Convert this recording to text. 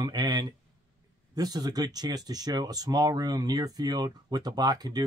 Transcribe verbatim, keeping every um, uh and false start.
And this is a good chance to show a small room near field what the bot can do.